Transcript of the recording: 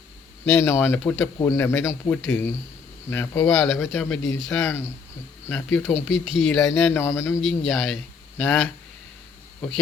แน่นอนพุทธคุณเนี่ยไม่ต้องพูดถึงนะเพราะว่าอะไรพระเจ้าแผ่นดินสร้าง นะพิธีอะไรแน่นอนมันต้องยิ่งใหญ่นะ โอเค